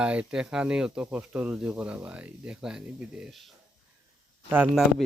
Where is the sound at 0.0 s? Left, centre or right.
Centre.